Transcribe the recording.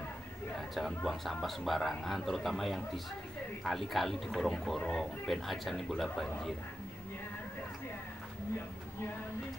Ya, jangan buang sampah sembarangan, terutama yang di kali-kali, di gorong-gorong, ben aja nih bola banjir.